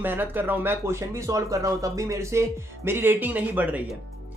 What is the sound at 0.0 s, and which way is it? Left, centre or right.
Speech, centre.